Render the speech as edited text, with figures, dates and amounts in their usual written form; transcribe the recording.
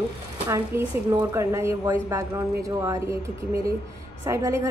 And please ignore करना ये voice background में जो आ रही है, क्योंकि मेरे साइड वाले घर।